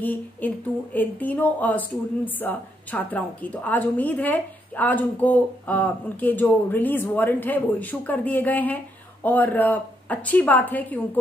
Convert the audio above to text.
इन तीनों स्टूडेंट्स छात्राओं की। तो आज उम्मीद है कि आज उनको उनके जो रिलीज वारंट है वो इशू कर दिए गए हैं और अच्छी बात है कि उनको।